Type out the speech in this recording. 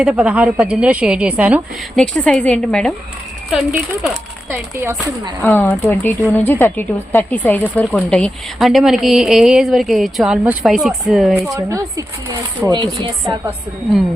అయితే 16, 18లో షేర్ చేశాను. Next size ఏంటి మేడం? 20 to 30 వస్తుంది మేడం. 22 నుంచి 32, 30 సైజెస్ వరకు ఉంటాయి. అంటే మనకి ఏ ఏజ్ వరకు వేయచ్చు? Almost 5, 6. 4 to 6 years, 8 years దాకా వస్తుంది.